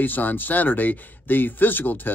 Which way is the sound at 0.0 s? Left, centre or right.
Left.